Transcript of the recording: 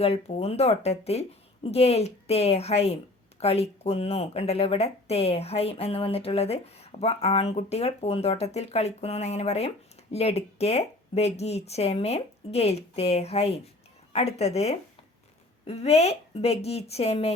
പൂന്തോട്ടത്തിൽ ഗേൽത്തേ ഹൈം കളിക്കുന്നു. കണ്ടല്ലോ ഇവിടെ തേ ഹൈം എന്ന് വന്നിട്ടുള്ളത്. അപ്പോൾ ആൺകുട്ടികൾ പൂന്തോട്ടത്തിൽ കളിക്കുന്നു എന്ന് എങ്ങനെ പറയും? ലഡ്ക്കെ ബഗീച്ചമേ ഗേൽത്തേ ഹൈ. അടുത്തത് വേ ബഗീച്ചമേ.